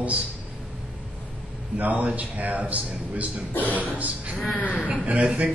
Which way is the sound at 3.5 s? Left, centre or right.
Left.